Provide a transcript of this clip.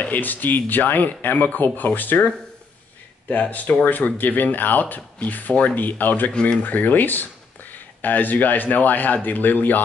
It's the giant Emiko poster that stores were given out before the Eldritch Moon pre-release. As you guys know, I had the Liliana.